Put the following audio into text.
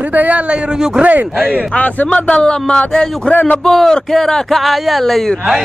Ridayaa la yidhi Yukrain, caasimadda lamaad ee Yukrainna boorkeeraa kaca ayaa la yidhi.